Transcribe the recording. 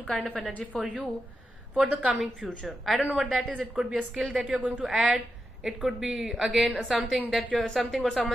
Kind of energy for you for the coming future. I don't know what that is. It could be a skill that you're going to add. It could be again something that you're something or someone.